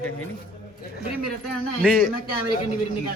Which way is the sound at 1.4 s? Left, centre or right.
Centre.